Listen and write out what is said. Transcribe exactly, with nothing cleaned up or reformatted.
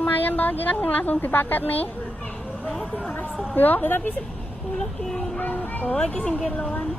Lumayan toh, iki kan yang langsung dipaket nih. Eh, terima kasih. Yo. Ya, tapi sepuluh kilo. Oh, iki sing kiloan.